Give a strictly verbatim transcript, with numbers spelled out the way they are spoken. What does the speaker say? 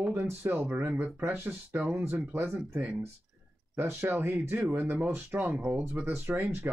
And silver, and with precious stones and pleasant things. Thus shall he do in the most strongholds with a strange